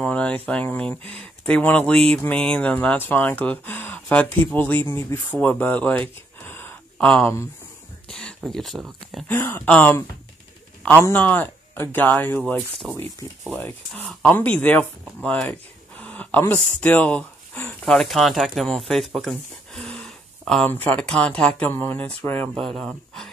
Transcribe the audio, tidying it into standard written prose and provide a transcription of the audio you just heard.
On anything. I mean, if they want to leave me, then that's fine, because I've had people leave me before, but, like, let me get to the hook again. I'm not a guy who likes to leave people. Like, I'm gonna be there for them. Like, I'm gonna still try to contact them on Facebook and try to contact them on Instagram, but,